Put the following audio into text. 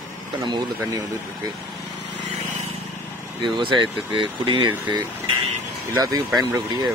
இப்போ நம்ம ஊரில் தண்ணி வந்துட்டு இருக்கு. இது விவசாயத்துக்கு, குடிநீருக்கு எல்லாத்துக்கும் பயன்படக்கூடிய.